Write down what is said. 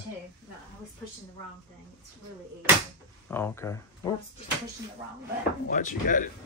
Too. No, I was pushing the wrong thing. It's really easy. Oh, okay. I was just pushing the wrong button. What you got it?